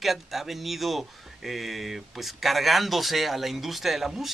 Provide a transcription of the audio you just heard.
Que ha venido pues cargándose a la industria de la música.